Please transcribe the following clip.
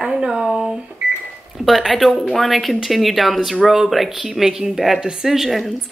I know. But I don't want to continue down this road, but I keep making bad decisions.